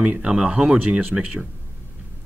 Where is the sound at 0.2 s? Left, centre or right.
Centre.